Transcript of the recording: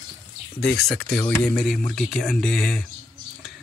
देख सकते हो ये मेरी मुर्गी के अंडे हैं।